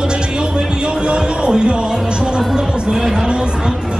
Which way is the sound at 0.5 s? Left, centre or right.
Right.